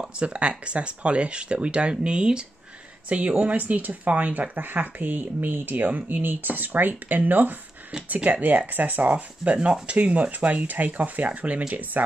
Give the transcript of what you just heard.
Lots of excess polish that we don't need. So you almost need to find like the happy medium. You need to scrape enough to get the excess off, but not too much where you take off the actual image itself.